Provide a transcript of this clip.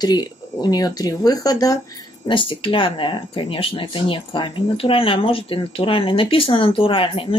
У нее три выхода. На стеклянная, конечно, это не камень. Натуральная, а может и натуральный. Написано натуральный, но